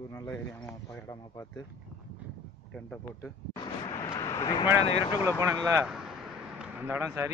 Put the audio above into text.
ஒரு நல்ல ஏரியாமா இடமா பார்த்து டென்ட்டை போட்டு. இதுக்கு முன்னாடி அந்த இருட்டுக்குள்ளே போனேன்ல, அந்த இடம் சரி.